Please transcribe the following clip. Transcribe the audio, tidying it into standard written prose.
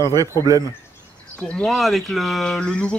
Un vrai problème? Pour moi, avec le nouveau